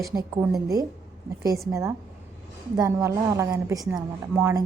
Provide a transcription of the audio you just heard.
ఎక్కువ ఉండింది ఫేస్ మీద, దానివల్ల అలాగ అనిపిస్తుంది అనమాట మార్నింగ్.